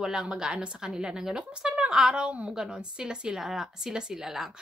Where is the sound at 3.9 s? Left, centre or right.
Centre.